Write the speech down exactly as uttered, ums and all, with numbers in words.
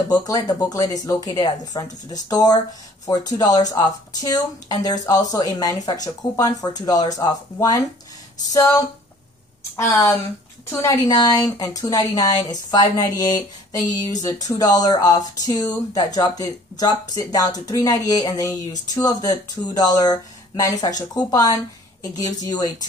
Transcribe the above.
The booklet. The booklet is located at the front of the store for two dollars off two, and there's also a manufacturer coupon for two dollars off one. So um, two ninety-nine and two ninety-nine is five ninety-eight. Then you use the two dollar off two that dropped it drops it down to three ninety-eight, and then you use two of the two dollar manufacturer coupon. It gives you a